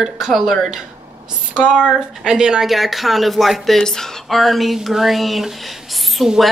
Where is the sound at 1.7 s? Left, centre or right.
Centre.